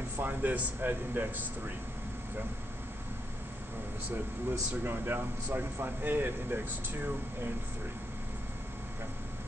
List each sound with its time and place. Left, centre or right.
0.2 s speech: right
4.1 s speech: right